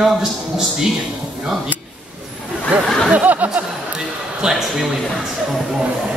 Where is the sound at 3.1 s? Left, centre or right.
Right.